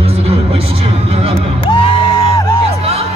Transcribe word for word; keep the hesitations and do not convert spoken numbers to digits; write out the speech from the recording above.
To do it, like Stu, you're up.